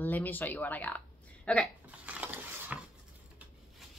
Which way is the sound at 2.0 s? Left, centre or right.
Right.